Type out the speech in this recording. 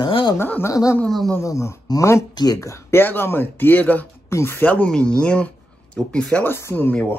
Não, não, não, não, não, não, não, não, não. Manteiga. Pega a manteiga, pincela o menino. Eu pincelo assim o meu, ó.